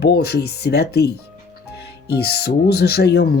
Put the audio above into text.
Божий святий. Ісус же йому.